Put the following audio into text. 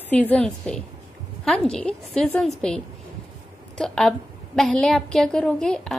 Seasons पे। हाँ जी, seasons पे। तो अब पहले आप क्या करोगे?